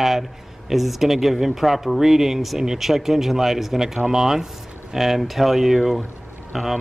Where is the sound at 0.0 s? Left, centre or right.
Centre.